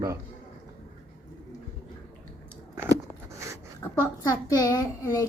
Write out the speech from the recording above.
അപ്പോൾ സബ്സ്ക്രൈബ്.